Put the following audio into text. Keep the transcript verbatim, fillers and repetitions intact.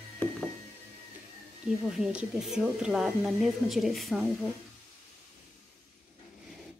E vou vir aqui desse outro lado, na mesma direção, e vou.